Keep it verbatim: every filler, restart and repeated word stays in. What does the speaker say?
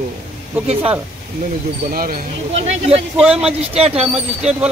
वकील साहब। नहीं नहीं जो बना रहे हैं ये कोई मजिस्ट्रेट है, मजिस्ट्रेट।